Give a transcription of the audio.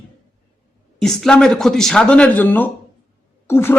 ইসলামের ক্ষতি সাধনের জন্য কুফর।